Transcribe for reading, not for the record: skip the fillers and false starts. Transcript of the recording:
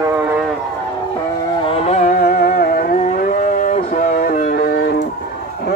Alaihi wasallam.